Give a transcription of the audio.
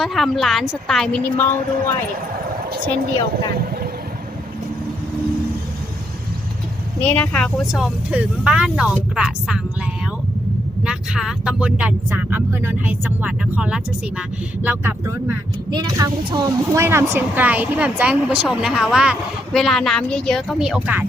ทำร้านสไตล์มินิมอลด้วย เช่นเดียวกัน นี่นะคะคุณผู้ชมถึงบ้านหนองกระสังแล้ว นะคะตำบลด่านจากอำเภอโนนไทยจังหวัดนครราชสีมา เรากลับรถมา นี่นะคะคุณผู้ชมห้วยลำเชียงไกรที่แบบแจ้งคุณผู้ชมนะคะว่า เวลาน้ำเยอะๆก็มีโอกาส